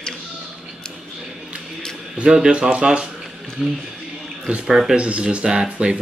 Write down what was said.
I feel like this hot sauce, its purpose is just to add flavor.